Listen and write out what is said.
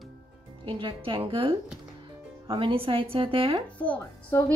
In rectangle, how many sides are there? 4. So we